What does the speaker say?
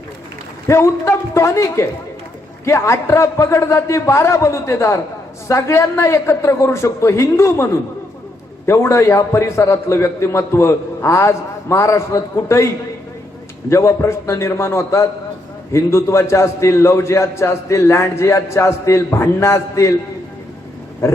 हे उत्तम टॉनिक आहे की 18 पगड जाती 12 बलुतेदार सगळ्यांना एकत्र करू शकतो हिंदू म्हणून. तेवढं ह्या परिसरातलं व्यक्तिमत्व आज महाराष्ट्रात कुठेही जेव्हा प्रश्न निर्माण होतात, हिंदुत्वाच्या असतील, लव जिहादच्या असतील, लँड जिहादच्या असतील, भांडणं असतील.